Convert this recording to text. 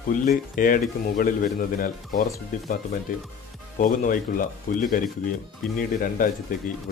പുല്ല് 7 അടിക്ക് മുകളിൽ വരുന്നതിനാൽ ഫോറസ്റ്റ് ഡിപ്പാർട്ട്മെൻറ്റ് പോകുന്ന വഴിക്കുള്ള പുല്ല് കരിക്കുകയും പിന്നീട് രണ്ടാഴ്ചത്തേക്ക്.